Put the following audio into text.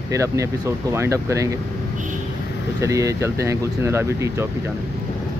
फिर अपने एपिसोड को वाइंड अप करेंगे। तो चलिए चलते हैं गुलशन रावी टी चौक की जानिब।